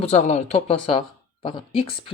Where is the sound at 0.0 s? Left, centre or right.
Left.